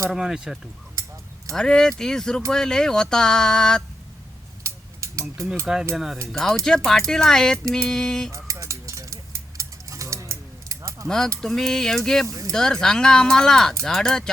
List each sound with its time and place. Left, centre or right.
0.1 s speech: centre
1.5 s speech: centre
4.6 s a sound: right
5.9 s speech: centre
6.2 s speech: centre
8.4 s a sound: right
11.3 s speech: centre